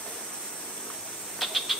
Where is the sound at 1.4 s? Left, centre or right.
Centre.